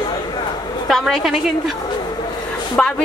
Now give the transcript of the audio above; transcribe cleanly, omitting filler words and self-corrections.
তো আমরা এখানে কিন্তু বারবি।